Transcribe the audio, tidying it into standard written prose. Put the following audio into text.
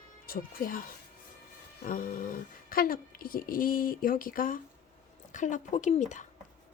좋고요. 칼라 여기가 칼라 폭입니다.